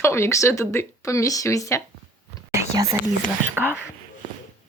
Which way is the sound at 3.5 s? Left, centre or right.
Right.